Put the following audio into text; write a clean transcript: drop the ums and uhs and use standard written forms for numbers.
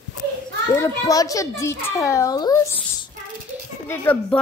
There's a bunch of details. There's a bunch.